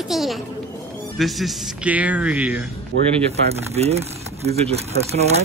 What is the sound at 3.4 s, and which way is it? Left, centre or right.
Speech, centre.